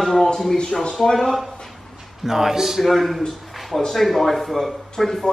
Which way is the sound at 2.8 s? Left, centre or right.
Centre.